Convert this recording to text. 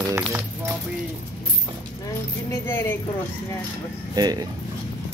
Wapi. Nang kini jay cross nga. Eh.